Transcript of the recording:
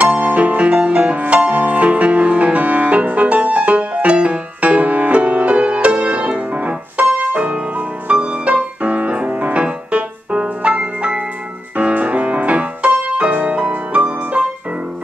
(no speech)